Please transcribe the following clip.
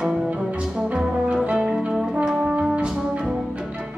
(no speech)